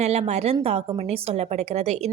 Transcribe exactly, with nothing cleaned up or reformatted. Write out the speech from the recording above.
நல்ல மருந்தாகும்னு சொல்லப்படுகிறது.